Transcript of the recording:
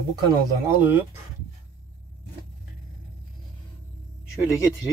Bu kanaldan alıp şöyle getirip.